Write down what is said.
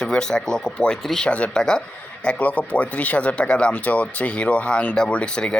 1,35,000 টাকা, 1,35,000 টাকা দাম চাওয়া হচ্ছে হিরো হাং ডাবল ডিক্সের।